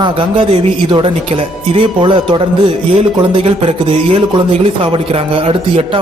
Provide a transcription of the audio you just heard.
கங்காதேவி இதோட நிக்கல. இதே போல தொடர்ந்து 7 குழந்தைகள் பிறக்குது. 7 குழந்தைகளையும் சாவடிக்கிறாங்க. அடுத்து 8